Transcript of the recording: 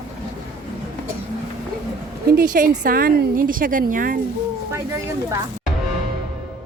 Hindi siya insan, hindi siya ganyan. Spider yun, di ba?